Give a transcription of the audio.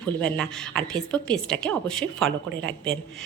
ভুলবেন না, আর ফেসবুক পেজটাকে অবশ্যই ফলো করে রাখবেন।